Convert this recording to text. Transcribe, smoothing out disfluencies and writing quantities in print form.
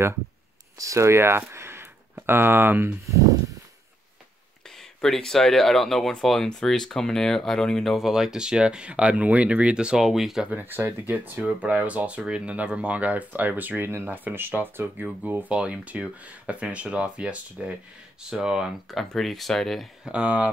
So yeah, pretty excited. I don't know when Volume 3 is coming out. I don't even know if I like this yet. I've been waiting to read this all week. I've been excited to get to it, but I was also reading another manga I was reading, and I finished off Tokyo Ghoul Volume 2. I finished it off yesterday, so I'm pretty excited.